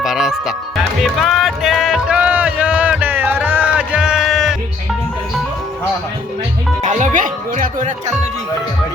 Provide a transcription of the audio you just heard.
12 वाजता. Happy birthday to you dear Ajay. चाललं बे, डोळ्यात डोळ्यात चाललं जी.